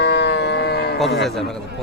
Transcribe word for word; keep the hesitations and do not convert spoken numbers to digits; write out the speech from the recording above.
কত চাইছে আপনার কাছে?